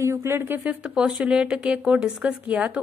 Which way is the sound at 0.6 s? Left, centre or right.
Centre.